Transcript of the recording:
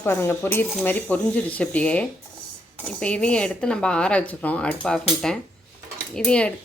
பாருங்கள், பொரியரிசி மாதிரி பொரிஞ்சிடுச்சு அப்படியே. இப்போ இதையும் எடுத்து நம்ம ஆற வச்சுக்கிறோம். அடுப்பு ஆஃப் பண்ணிட்டேன். இதையும் எடுத்து.